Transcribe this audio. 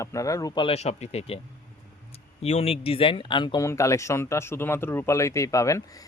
আপনারা রূপালয় শপটি থেকে। Unique design, uncommon কালেকশনটা শুধুমাত্র রূপালয়তেই পাবেন।